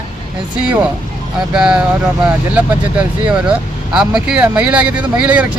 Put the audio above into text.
CEO ಅವರು, ಜಿಲ್ಲಾ panchayat CEO ಅವರು ಆ ಮಹಿಳೆ ಆಗಿದ್ದು ಮಹಿಳೆಗೆ ರಕ್ಷಣೆ.